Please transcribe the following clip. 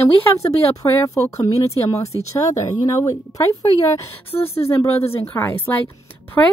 And we have to be a prayerful community amongst each other. You know, we pray for your sisters and brothers in Christ. Like, pray.